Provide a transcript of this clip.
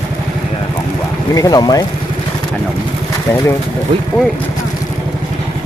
นี่ก็ของหวาน นี่มีขนมไหม ขนม ไหนให้ดู อุ้ย อุ้ย